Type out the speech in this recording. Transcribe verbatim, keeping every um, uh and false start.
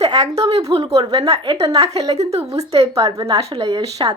একদমই ভুল করবে না, এটা না খেলে কিন্তু বুঝতেই পারবে না আসলে এর স্বাদ।